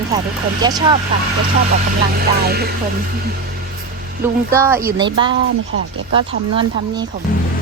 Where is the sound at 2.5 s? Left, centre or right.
Right.